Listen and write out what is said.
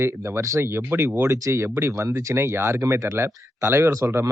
இந்த வருஷம் எப்படி ஓடுச்சு, எப்படி வந்துச்சுன்னே யாருக்குமே தெரியல. தலைவர் சொல்ற.